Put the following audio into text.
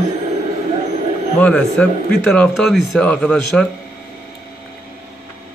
Maalesef bir taraftan ise arkadaşlar.